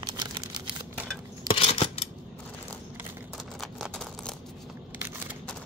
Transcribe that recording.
(no speech)